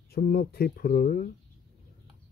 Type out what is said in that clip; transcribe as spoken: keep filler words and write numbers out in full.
춘목 테이프를.